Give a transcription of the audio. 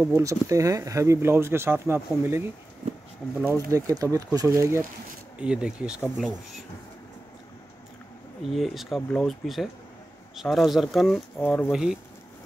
बोल सकते हैं। हैवी ब्लाउज़ के साथ में आपको मिलेगी। ब्लाउज़ देख के तबीयत खुश हो जाएगी आप। ये देखिए इसका ब्लाउज़, ये इसका ब्लाउज़ पीस है, सारा जरकन और वही।